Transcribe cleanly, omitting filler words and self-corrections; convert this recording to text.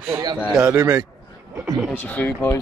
Yeah, do me. Here's your food, boys.